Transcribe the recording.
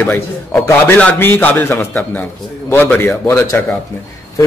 भाई, और काबिल आदमी ही काबिल समझता है अपने आप को। बहुत बढ़िया, बहुत अच्छा कहा आपने। फिर।